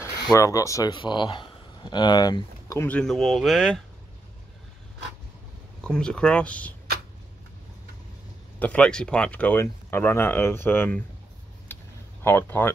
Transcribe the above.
Where I've got so far, comes in the wall there, comes across. The flexi pipe's going. I ran out of hard pipe.